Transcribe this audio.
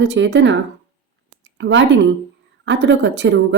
అందుచేతన వాటిని అతడొక చెరువుగా.